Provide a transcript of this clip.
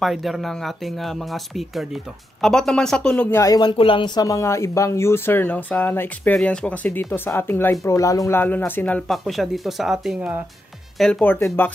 Spider ng ating mga speaker dito. About naman sa tunog niya, ewan ko lang sa mga ibang user, no, sa na-experience ko kasi dito sa ating Live Pro, lalong-lalo na sinalpak ko siya dito sa ating L-ported box.